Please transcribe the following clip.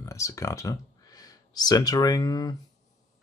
Nice Karte. Centering.